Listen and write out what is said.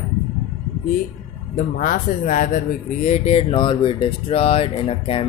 कि the mass is neither be created nor be destroyed in a.